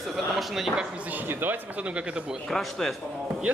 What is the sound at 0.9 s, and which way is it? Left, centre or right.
Speech, right.